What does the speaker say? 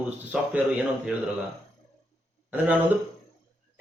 Software ಏನು ಅಂತ ಹೇಳಿದ್ರಲ್ಲ. ಅಂದ್ರೆ ನಾನೊಂದು.